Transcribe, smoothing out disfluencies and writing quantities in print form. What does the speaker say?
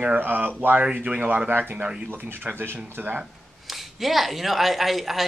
Why are you doing a lot of acting now? Are you looking to transition to that? Yeah, you know, I